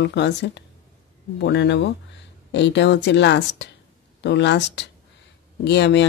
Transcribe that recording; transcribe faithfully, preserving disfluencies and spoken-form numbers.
Crochet বুনে নেব। এইটা হচ্ছে লাস্ট। তো লাস্ট গিয়ে আমি।